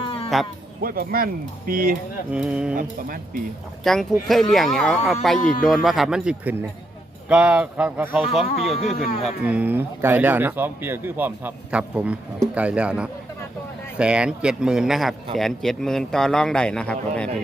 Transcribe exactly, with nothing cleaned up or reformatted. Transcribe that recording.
ครับ กล้วยประมาณปี อืม ครับประมาณปี จังผู้เคยเลี้ยงเนี่ยเอาเอาไปอีกโดนวะครับ มันสิขึ้นเนี่ย ก็เขาเขาสองปีก็คือขึ้นครับ อืมไกลแล้วเนาะ สองปีก็คือพร้อมทับ ครับผมไกลแล้วเนาะแสนเจ็ดหมื่นนะครับแสนเจ็ดหมื่นต่อรองได้นะครับพ่อแม่พี่